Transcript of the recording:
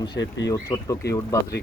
সে প্রিয় ছোট্ট কিউট বাজরি।